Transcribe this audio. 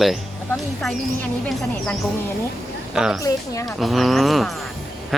เลย แล้วก็มีไซส์มินิอันนี้เป็นเสน่ห์จันทร์โกเมนนี่ต้นเล็กๆเนี้ยค่ะก็ขาย50 บาท